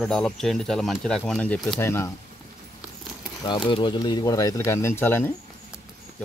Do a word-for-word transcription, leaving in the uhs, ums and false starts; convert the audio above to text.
Develop చేయండి, చాలా మంచి రకం అని చెప్పేసి ఆయన రాబోయే రోజుల్లో ఇది కూడా రైతులకు అందించాలని.